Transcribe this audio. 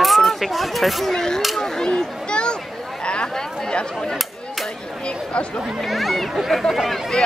Er kun 66. Ja, men jeg tror, de har øvet sig i ikke at slå hinanden ihjel. Det.